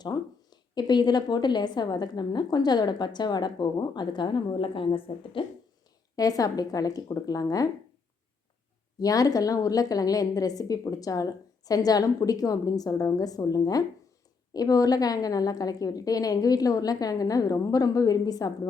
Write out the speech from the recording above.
இப்போ இதில் போட்டு லேசாக வதக்கினோம்னா கொஞ்சம் அதோட பச்சை வாடை போகும். அதுக்காக நம்ம உருளைக்கிழங்கை சேர்த்துட்டு லேசாக அப்படி கலக்கி கொடுக்கலாங்க. யாருக்கெல்லாம் உருளைக்கிழங்குல எந்த ரெசிபி பிடிச்சாலும் செஞ்சாலும் பிடிக்கும் அப்படின்னு சொல்கிறவங்க சொல்லுங்கள். இப்போ உருளைக்கிழங்கை நல்லா கலக்கி விட்டுட்டு, ஏன்னா எங்கள் வீட்டில் உருளைக்கிழங்குன்னா ரொம்ப ரொம்ப விரும்பி சாப்பிடுவாங்க.